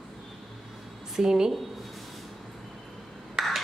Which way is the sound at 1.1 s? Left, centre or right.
Centre.